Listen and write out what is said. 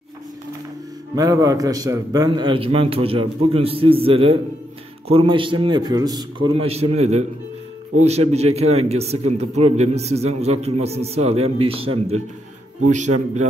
Merhaba arkadaşlar, ben Ercüment Hoca. Bugün sizlere koruma işlemini yapıyoruz. Koruma işlemi nedir? Oluşabilecek herhangi sıkıntı, problemin sizden uzak durmasını sağlayan bir işlemdir. Bu işlem biraz